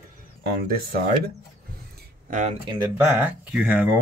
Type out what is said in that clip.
On this side, and in the back you have